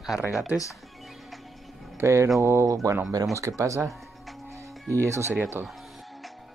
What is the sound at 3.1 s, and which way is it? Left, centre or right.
Speech, right.